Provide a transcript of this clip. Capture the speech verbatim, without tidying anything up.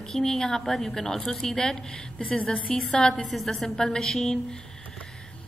रखी हुई है यहाँ पर। You can also see that this is the seesaw, this is the simple machine.